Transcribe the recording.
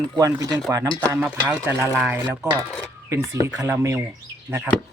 กวนไปจนกว่าน้ำตาลมะพร้าวจะละลาย แล้วก็เป็นสีคาราเมลนะครับ